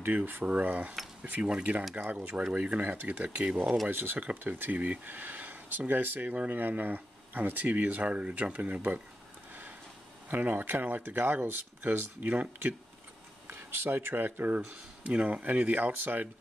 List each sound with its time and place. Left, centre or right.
0.0 s speech: right
0.5 s speech: right
3.9 s speech: right
10.3 s speech: right
13.5 s a sound: right
13.8 s speech: right
15.0 s speech: right